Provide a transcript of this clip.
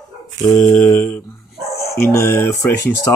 In a fresh install.